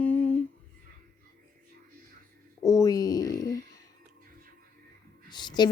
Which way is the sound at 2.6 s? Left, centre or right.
Centre.